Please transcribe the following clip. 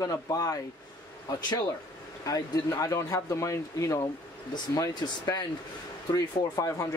Gonna buy a chiller. I don't have the money, you know, this money to spend $300, $400, $500.